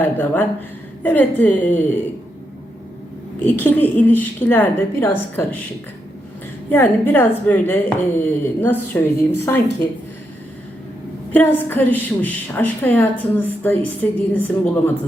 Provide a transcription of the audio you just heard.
De var. Evet, ikili ilişkilerde biraz karışık. Yani biraz böyle nasıl söyleyeyim, sanki biraz karışmış. Aşk hayatınızda istediğinizi bulamadınız.